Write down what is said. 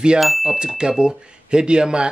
Via optical cable, HDMI.